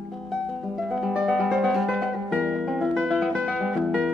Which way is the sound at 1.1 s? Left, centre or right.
Centre.